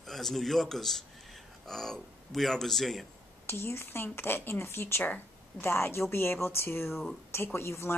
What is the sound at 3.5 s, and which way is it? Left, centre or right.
A woman's voice, left.